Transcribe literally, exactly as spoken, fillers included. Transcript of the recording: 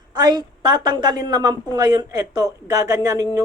Ay tatanggalin naman po ngayon ito. Gaganyanin nyo.